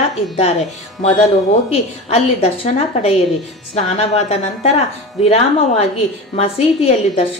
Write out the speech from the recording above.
ಇದ್ದಾರೆ. ಮೊದಲು ಹೋಗಿ ಅಲ್ಲಿ ದರ್ಶನ ಪಡೆಯಿರಿ. ಸ್ನಾನವಾದ ನಂತರ ವಿರಾಮವಾಗಿ ಮಸೀದಿಯಲ್ಲಿ ದರ್ಶನ.